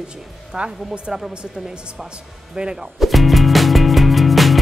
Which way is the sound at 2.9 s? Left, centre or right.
Centre.